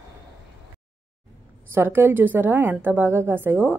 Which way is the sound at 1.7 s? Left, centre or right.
Right.